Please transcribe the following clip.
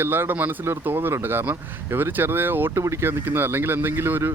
എല്ലാവരുടെ മനസ്സിലൊരു തോന്നലുണ്ട്. കാരണം ഇവർ ചെറിയ വോട്ട് പിടിക്കാൻ നിൽക്കുന്നത്, അല്ലെങ്കിൽ എന്തെങ്കിലും ഒരു